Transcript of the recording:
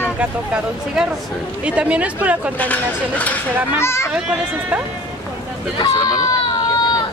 Nunca ha tocado un cigarro. Sí. Y también es por la contaminación de tercera mano. ¿Sabe cuál es esta? ¿De tercera mano?